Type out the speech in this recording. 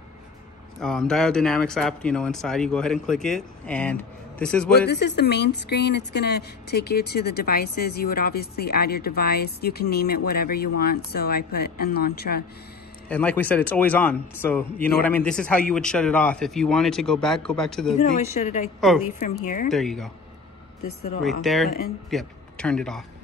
Diode Dynamics app, you know, inside, you go ahead and click it, and this is what... Well, this is the main screen. It's gonna take you to the devices. You would obviously add your device. You can name it whatever you want. So I put Elantra. And like we said, it's always on. So you know what I mean? This is how you would shut it off. If you wanted to go back to the... You can always shut it, I believe, from here. There you go. This little right there. Button. Yep, turned it off.